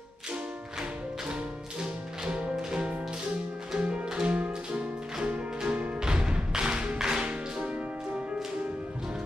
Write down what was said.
(no speech)